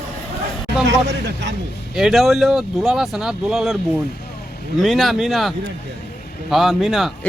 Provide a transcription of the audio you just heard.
এটা হইলো দুলাল আছে না, দুলালের বোন মিনা, মিনা, হ্যাঁ মিনা।